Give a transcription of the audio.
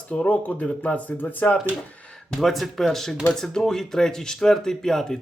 Року, 19, 20, 21, 22, 3, 4, 5.